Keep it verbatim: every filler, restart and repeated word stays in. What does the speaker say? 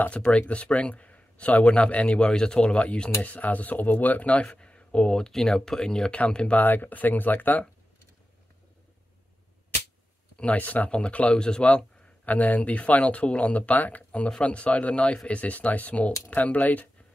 To break the spring, so I wouldn't have any worries at all about using this as a sort of a work knife, or, you know, put in your camping bag, things like that. Nice snap on the close as well. And then the final tool on the back, on the front side of the knife, is this nice small pen blade.